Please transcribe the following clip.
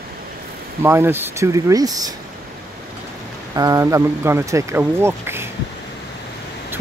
-2 degrees, and I'm gonna take a walk.